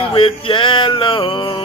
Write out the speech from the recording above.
With yellow.